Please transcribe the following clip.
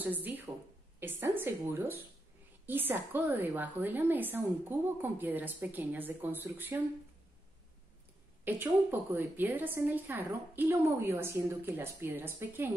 Dijo: ¿Están seguros? Y sacó de debajo de la mesa un cubo con piedras pequeñas de construcción. Echó un poco de piedras en el jarro y lo movió haciendo que las piedras pequeñas